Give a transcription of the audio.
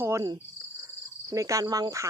น ในการวางผัง